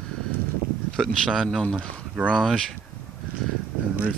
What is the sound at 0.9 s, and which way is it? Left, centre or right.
Speech, centre.